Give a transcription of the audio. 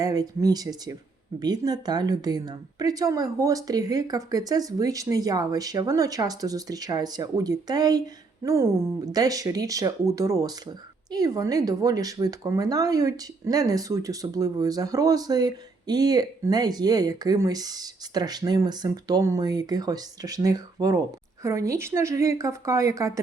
9 місяців. Бідна та людина. При цьому гострі гикавки – це звичне явище, воно часто зустрічається у дітей, ну, дещо рідше у дорослих. І вони доволі швидко минають, не несуть особливої загрози і не є якимись страшними симптомами якихось страшних хвороб. Хронічна ж гикавка, яка